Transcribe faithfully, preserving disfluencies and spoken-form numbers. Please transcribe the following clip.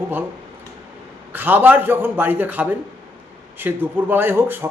খুব ভালো। খাবার যখন বাড়িতে খাবেন, সে দুপুরবেলায় হোক।